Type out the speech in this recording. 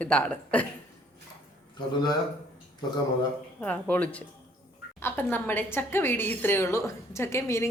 ഇതാണ്. കട്ടൻ ചായ, ചക്ക മഴ. ആ, പൊളിച്ച്. അപ്പം നമ്മുടെ ചക്ക വീടി ഇത്രയേ ഉള്ളൂ. ചക്കയും മീനും.